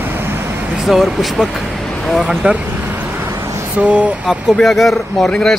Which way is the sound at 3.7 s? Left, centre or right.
Right.